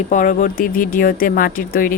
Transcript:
পরবর্তী ভিডিওতে মাটির তৈরি।